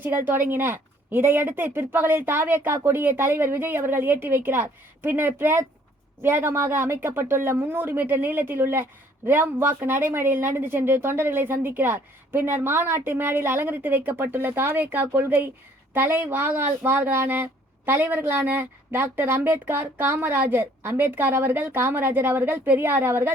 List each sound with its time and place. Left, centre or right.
0.0 s a woman's voice: right